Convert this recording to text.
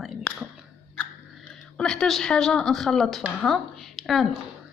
هاي لكم. ونحتاج حاجة نخلط فيها. Alors.